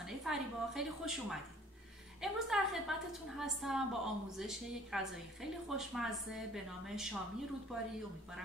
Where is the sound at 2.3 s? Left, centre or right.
Centre.